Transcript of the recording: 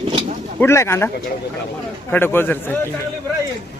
कुठला आहे कांदा? खडक ओझरचा आहे. ठीक आहे.